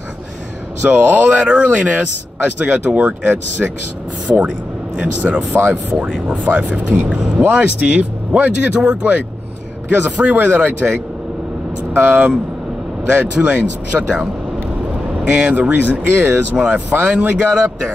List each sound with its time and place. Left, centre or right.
0.8 s speech: right
5.5 s speech: right
6.2 s speech: right
9.8 s a man's voice: right
12.0 s speech: right
15.7 s speech: right
16.5 s speech: right